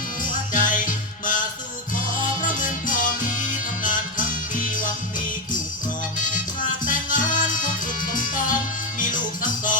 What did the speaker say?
หัวใจ มาสู่ขอเพราะเงินพอมีทำงานทั้งปีหวังมีคู่ครองหากแต่งงานคงสุขสมปอง มีลูกสักสอง